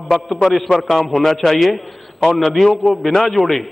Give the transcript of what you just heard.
वक्त पर इस पर काम होना चाहिए और नदियों को बिना जोड़े।